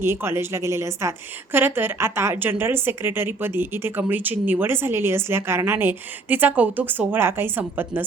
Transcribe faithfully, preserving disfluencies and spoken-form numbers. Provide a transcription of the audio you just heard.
कॉलेजला गेलेले असतात. खरं तर आता जनरल सेक्रेटरीपदी इथे कमळीची निवड झालेली असल्या कारणाने तिचा कौतुक सोहळा काही संपत नसतो.